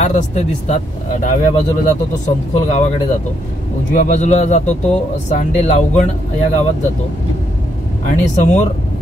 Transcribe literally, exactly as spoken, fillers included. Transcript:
रस्ते दिसतात. डाव्या बाजूला जातो तो संतखोल गावाकडे जातो, उजव्या बाजूला जातो तो सांडे लावगण या गावात जातो आणि समोर.